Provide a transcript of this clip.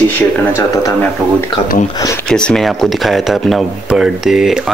Share करना चाहता था, मैं आप लोगों को दिखाता हूँ। जैसे मैंने आपको दिखाया था अपना बर्थडे।